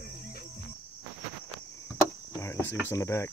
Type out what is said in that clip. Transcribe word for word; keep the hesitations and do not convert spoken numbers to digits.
All right, let's see what's in the back.